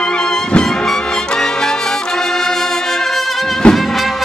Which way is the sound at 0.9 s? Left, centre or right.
Centre.